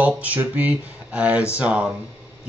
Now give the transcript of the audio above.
Should be as